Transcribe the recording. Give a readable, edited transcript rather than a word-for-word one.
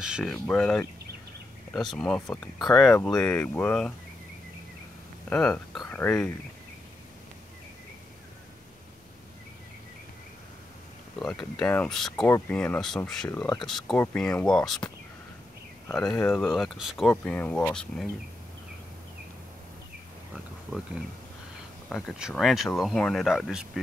Shit, bro. Like, that's a motherfucking crab leg, bro. That's crazy. Like a damn scorpion or some shit. Like a scorpion wasp. How the hell look like a scorpion wasp, nigga? Like a fucking, like a tarantula hornet out this bitch.